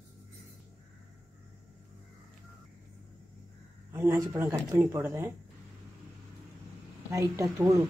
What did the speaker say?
அன்னாச்சி பழம் கட் பண்ணி போடுதேன். லைட்டாக தூள்.